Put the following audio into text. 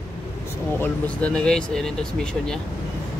So almost done na guys. Ayan yung transmission niya.